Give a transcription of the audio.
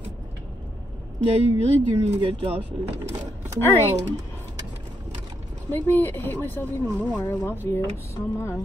Yeah, you really do need to get Josh. All right. Make me hate myself even more. I love you so much.